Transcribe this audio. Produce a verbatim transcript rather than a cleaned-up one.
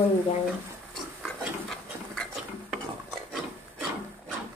Njang.